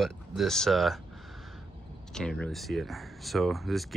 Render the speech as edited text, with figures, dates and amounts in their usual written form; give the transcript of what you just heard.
But this, can't even really see it. So this